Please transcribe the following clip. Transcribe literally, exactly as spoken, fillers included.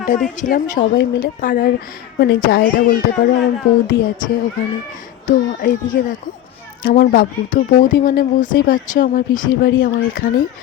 আড্ডা দিচ্ছিলাম সবাই মিলে, পাড়ার মানে জায়গা বলতে পারো, আমার বৌদি আছে ওখানে। তো এদিকে দেখো আমার বাবু, তো বৌদি মানে বুঝতেই পারছো আমার পিসির বাড়ি আমার এখানেই।